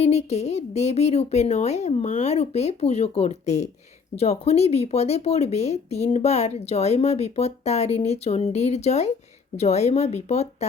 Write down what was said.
দেবী রূপে নয়, মা রূপে পুজো করতে। যখনই বিপদে পড়বে তিনবার জয় মা বিপত্তারিণী চণ্ডীর জয়, জয় মা বিপত্তা।